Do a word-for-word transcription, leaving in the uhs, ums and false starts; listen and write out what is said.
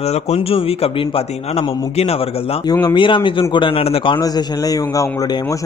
கொஞ்சம் வீக் அப்படின்னு பார்த்தீங்கன்னா நம்ம முகின் அவர்கள் தான். இவங்க மீரா மிதுன் கூட நடந்த கான்வர்சேஷன்ல இவங்க அவங்களுடைய எமோஷன்.